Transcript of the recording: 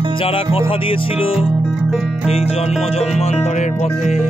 যারা কথা দিয়েছিল এই জন্ম জন্মান্তরের পথে।